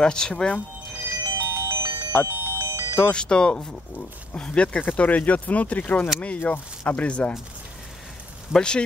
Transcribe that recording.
Сворачиваем. А то, что ветка, которая идет внутрь кроны, мы ее обрезаем. Большие